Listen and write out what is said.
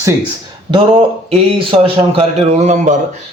6। ধরো এই 6 সংখ্যার একটি রোল নাম্বার।